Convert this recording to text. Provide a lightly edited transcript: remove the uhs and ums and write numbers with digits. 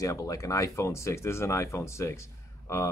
Example, like an iPhone 6. This is an iPhone 6.